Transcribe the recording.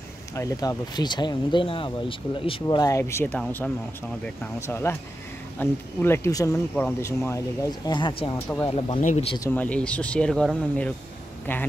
अहिले त अब फ्री छै हुँदैन, अब स्कुलबाट आएपछि यता आउँछ, मसँग भेट्न आउँछ होला। अनि उसलाई ट्युसन पनि पढाउँदैछु म अहिले गाइज। यहाँ चाहिँ तपाईँहरूलाई भन्नै बिर्सेछु मैले, यसो सेयर गरौँ न मेरो कहानी।